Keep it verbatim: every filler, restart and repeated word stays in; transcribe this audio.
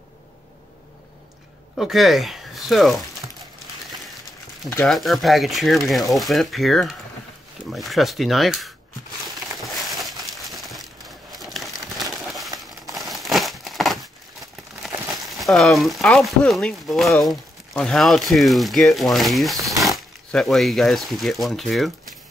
Okay, so we got our package here. We're gonna open up here. Get my trusty knife. Um, I'll put a link below on how to get one of these, so that way you guys can get one too.